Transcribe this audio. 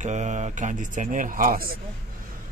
кондитсионер ҳаст.